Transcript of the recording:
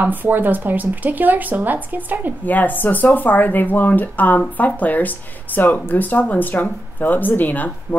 For those players in particular. So let's get started. Yes, so far they've loaned 5 players. So Gustav Lindstrom, Filip Zadina,